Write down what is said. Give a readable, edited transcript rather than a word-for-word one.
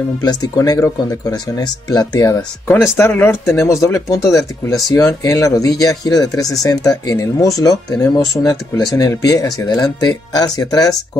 En un plástico negro con decoraciones plateadas. Con Star-Lord tenemos doble punto de articulación en la rodilla, giro de 360 en el muslo, tenemos una articulación en el pie hacia adelante, hacia atrás, con